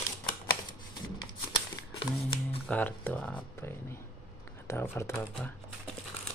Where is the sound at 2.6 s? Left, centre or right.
Centre.